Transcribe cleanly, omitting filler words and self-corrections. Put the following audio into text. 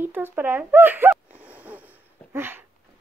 Para.